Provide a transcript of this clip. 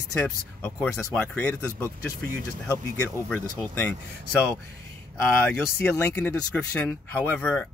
Tips. Of course, that's why I created this book, just for you, just to help you get over this whole thing. So you'll see a link in the description. However,